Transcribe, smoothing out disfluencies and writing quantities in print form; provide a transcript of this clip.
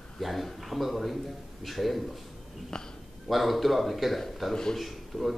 يعني محمد إبراهيم ده مش هينضف. وأنا قلت له قبل كده، قلت له في وشه، قلت له.